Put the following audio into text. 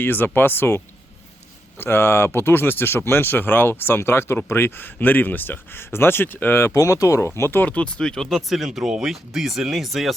І запасу потужності, щоб менше грав сам трактор при нерівностях. Значить, по мотору. Мотор тут стоїть одноциліндровий, дизельний, ЗС.